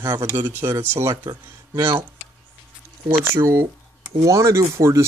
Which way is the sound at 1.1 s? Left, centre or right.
Right.